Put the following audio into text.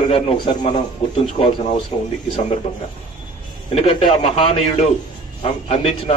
గారిని ఒకసారి మనం గుర్తుంచుకోవాల్సిన అవసరం ఉంది ఈ సందర్భంగా. ఎందుకంటే ఆ మహానీయుడు అందించిన.